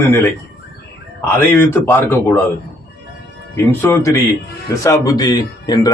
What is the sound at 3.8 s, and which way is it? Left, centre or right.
Speech, centre.